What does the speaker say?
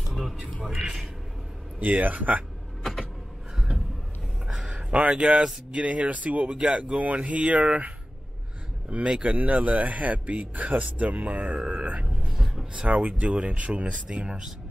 A little too much. Yeah. All right, guys, get in here and see what we got going here. Make another happy customer. That's how we do it in Truman Steamers.